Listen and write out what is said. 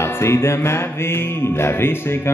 Partie de ma vie, la vie c'est comme.